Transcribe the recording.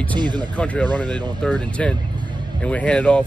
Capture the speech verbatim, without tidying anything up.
Teams in the country are running it on third and ten, and we hand it off.